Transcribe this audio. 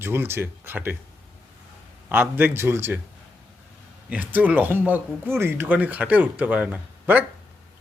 ঝুলছে খাটে, আর্ধেক ঝুলছে। এত লম্বা কুকুর এইটুখানি খাটে উঠতে পারে না। দেখ।